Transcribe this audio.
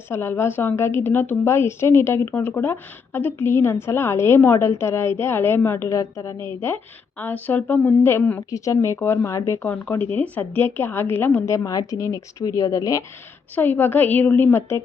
ಅಲ್ವಾ? ಸೊ ಹಂಗಾಗಿ ಇದನ್ನು ತುಂಬ ಎಷ್ಟೇ ನೀಟಾಗಿ ಇಟ್ಕೊಂಡ್ರು ಕೂಡ ಅದು ಕ್ಲೀನ್ ಅನಿಸಲ್ಲ. ಹಳೇ ಮಾಡೆಲ್ ಥರ ಇದೆ, ಹಳೇ ಮಾಡ್ಯುಲರ್ ಥರನೇ ಇದೆ. ಸ್ವಲ್ಪ ಮುಂದೆ kitchen make over ಮಾಡಬೇಕು ಅಂದ್ಕೊಂಡಿದ್ದೀನಿ. ಸದ್ಯಕ್ಕೆ ಆಗಲಿಲ್ಲ, ಮುಂದೆ ಮಾಡ್ತೀನಿ ನೆಕ್ಸ್ಟ್ ವೀಡಿಯೋದಲ್ಲಿ. ಸೊ ಇವಾಗ ಈರುಳ್ಳಿ ಮತ್ತು.